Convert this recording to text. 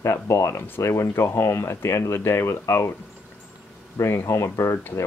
that bought them, so they wouldn't go home at the end of the day without bringing home a bird to their